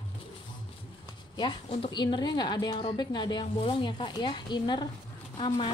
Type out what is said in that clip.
Ya, untuk innernya nggak ada yang robek, nggak ada yang bolong ya kak ya, inner aman.